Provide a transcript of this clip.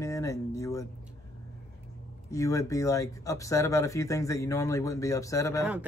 In and you would be like upset about a few things that you normally wouldn't be upset about.